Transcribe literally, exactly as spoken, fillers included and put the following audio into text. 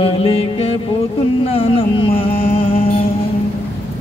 లేకపోతున్నానమ్మా.